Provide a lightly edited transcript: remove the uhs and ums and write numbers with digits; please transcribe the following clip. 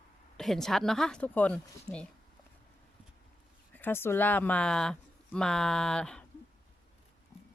เห็นชัดนะคะทุกคนนี่ คาซูล่ามา